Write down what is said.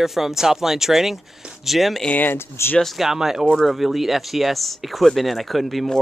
From Topline Training Gym, and just got my order of EliteFTS equipment, and I couldn't be more